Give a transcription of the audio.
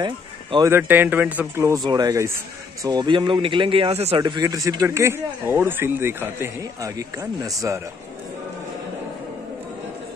और इधर tent went सब क्लोज हो रहा है गाइस। सो अभी हम लोग निकलेंगे यहाँ से सर्टिफिकेट रिसीव करके और फिर दिखाते हैं आगे का नज़ारा।